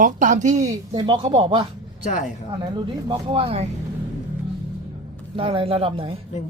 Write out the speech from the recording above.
บล็อกตามที่ในบล็อกเขาบอกป่ะ ใช่ครับ ไหนดูดิบล็อกเขาว่าไงได้อะไรระดับไหน 1